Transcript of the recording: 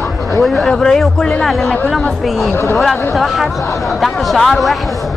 والابراهيمي وكلنا، لأن كلنا مصريين. كنت بقول عايزين نتوحد تحت شعار واحد.